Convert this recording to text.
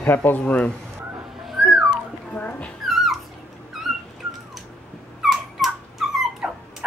Peppa's room.